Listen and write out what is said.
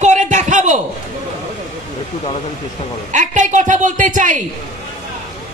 করে দেখাবো। একটাই কথা বলতে চাই।